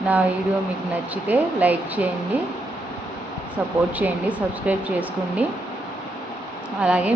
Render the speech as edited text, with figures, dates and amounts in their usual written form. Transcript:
నా వీడియో మీకు నచ్చితే లైక్ చేయండి, సపోర్ట్ చేయండి, సబ్స్క్రైబ్ చేసుకోండి. అలాగే.